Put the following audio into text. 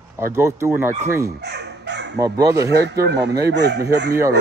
I go through and I clean. My brother Hector, my neighbor, has been helping me out a